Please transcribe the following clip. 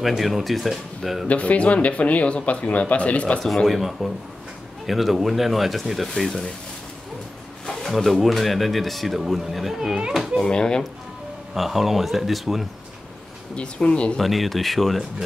When do you notice that the face one definitely also past few months, at least past 2 months. You know the wound there? No, I just need the face only. No, the wound only. I don't need to see the wound only. How long was that? This wound? This wound is. I need you to show that.